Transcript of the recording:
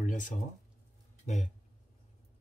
올려서 네.